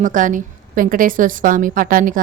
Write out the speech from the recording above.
కానీ వెంకటేశ్వర స్వామి పటాన్ని.